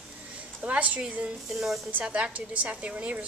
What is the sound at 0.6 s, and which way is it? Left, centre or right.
Speech, right.